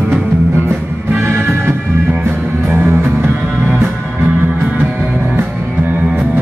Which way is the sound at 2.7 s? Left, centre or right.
Right.